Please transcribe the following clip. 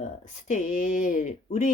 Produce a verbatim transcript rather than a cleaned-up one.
Still 우리.